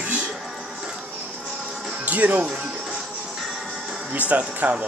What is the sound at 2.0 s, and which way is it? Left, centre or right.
Speech, right.